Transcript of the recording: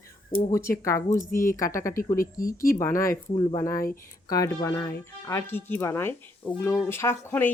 ও হচ্ছে কাগজ দিয়ে কাটাকাটি করে কি কি বানায়, ফুল বানায়, কার্ড বানায়, আর কি কি বানায়, ওগুলো সারাক্ষণ।